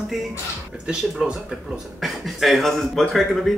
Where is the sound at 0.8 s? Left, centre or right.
Centre.